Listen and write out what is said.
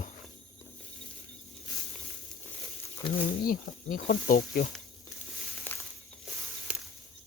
มีคนตกอยู่